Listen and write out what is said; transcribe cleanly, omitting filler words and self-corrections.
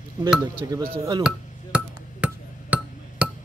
Hindi, nag-check ba siya? Alo.